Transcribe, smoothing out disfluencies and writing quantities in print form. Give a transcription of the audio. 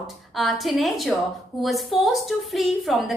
A teenager who was forced to flee from the